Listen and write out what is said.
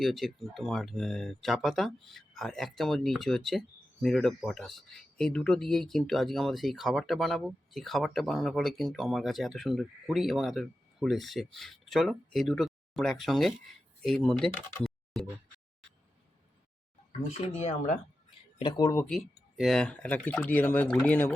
হচ্ছে তোমার চা পাতা, আর 1 চামচ নিয়েছি হচ্ছে muriate of potash. এই দুটো দিয়েই কিন্তু আজকে আমাদের সেই খাবারটা বানাবো। সেই খাবারটা বানানোর ফলে কিন্তু আমার কাছে এত সুন্দর কুড়ি এবং এত ফুল এসছে। চলো এই দুটো আমরা একসঙ্গে এই মধ্যে দেবো। মিশিয়ে দিয়ে আমরা এটা করব কি, একটা কিছু দিয়ে এরকমভাবে গুলিয়ে নেব।